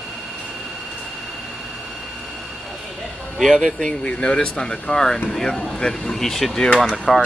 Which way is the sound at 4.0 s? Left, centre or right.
Left.